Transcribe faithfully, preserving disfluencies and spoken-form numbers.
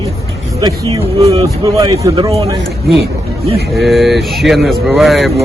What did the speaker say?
З дахів е, збиваєте дрони? Ні. Ні? Е, ще не збиваємо.